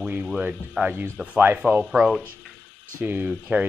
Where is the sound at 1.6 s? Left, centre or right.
Centre.